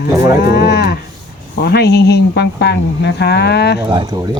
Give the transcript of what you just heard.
บ่หลายตัวเลย ขอให้เฮงๆ ปังๆ นะคะ บ่หลายตัวเด้